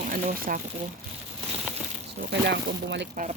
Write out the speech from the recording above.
Ano, sako ko. So, kailangan kong bumalik para